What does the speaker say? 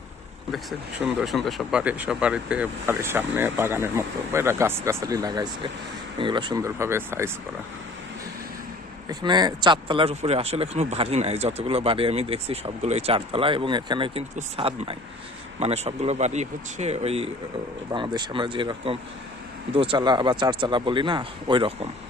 দেখছেন সুন্দর সুন্দর সব বাড়ি, সব বাড়িতে বাড়ির সামনে বাগানের মতো বা এরা গাছ গাছালি লাগাইছে, এগুলো সুন্দরভাবে সাইজ করা। এখানে চারতলার উপরে আসলে কোনো বাড়ি নাই, যতগুলো বাড়ি আমি দেখছি সবগুলোই চারতলা, এবং এখানে কিন্তু ছাদ নাই, মানে সবগুলো বাড়ি হচ্ছে ওই বাংলাদেশে আমরা যেরকম দোচালা বা চারচালা বলি না, ওই রকম।